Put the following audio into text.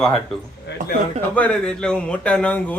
હાટું. એટલે મને ખબર હતી, એટલે હું મોટા નંગ.